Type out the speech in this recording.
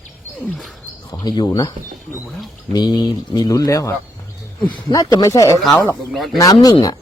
ขอให้อยู่นะ มีลุ้นแล้วอ่ะ น่าจะไม่ใช่ไอ้ขาวหรอก น้ำนิ่งอ่ะ